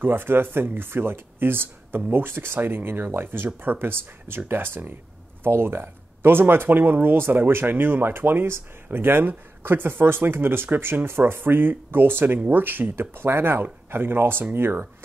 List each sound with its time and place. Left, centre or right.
0.0 s speech: right